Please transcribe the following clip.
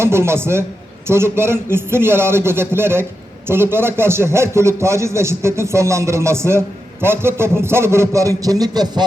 Bulması, çocukların üstün yararı gözetilerek çocuklara karşı her türlü taciz ve şiddetin sonlandırılması, farklı toplumsal grupların kimlik ve